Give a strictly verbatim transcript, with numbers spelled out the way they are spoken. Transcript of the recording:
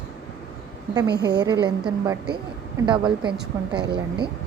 అంటే మీ హెయిర్ లెంత్ని బట్టి డబల్ పెంచుకుంటూ వెళ్ళండి.